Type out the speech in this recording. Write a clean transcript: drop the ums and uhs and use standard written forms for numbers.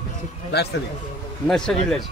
Nursery.